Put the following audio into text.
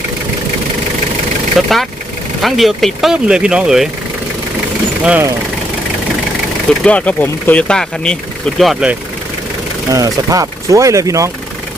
สตาร์ทครั้งเดียวติดเติมเลยพี่น้องเอ๋ย เออ สุดยอดครับผมโตโยต้าคันนี้สุดยอดเลย เออสภาพสวยเลยพี่น้อง